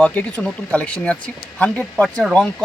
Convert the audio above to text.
কিছু নতুন কালেকশন নিয়ে আসছি, 100% রং।